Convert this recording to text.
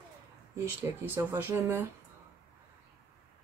Jeśli jakieś zauważymy.